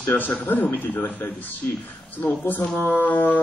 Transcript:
していらっしゃる方にも見ていただきたいですし、そのお子様。